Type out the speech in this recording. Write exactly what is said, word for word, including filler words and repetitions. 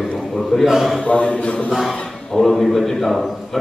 ஒரு பெரிய ப்ராஜெக்ட் மட்டும்தான் அவ்வளோ பெரிய பட்ஜெட் ஆகும்.